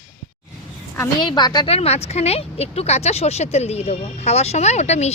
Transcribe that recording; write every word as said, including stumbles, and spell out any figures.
আমি এই বাটাটার মাঝখানে একটু কাঁচা সর্ষের তেল দিয়ে দেবো, খাওয়ার সময় ওটা মিশিয়ে।